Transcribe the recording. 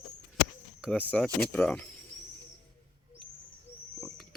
Краса Дніпра.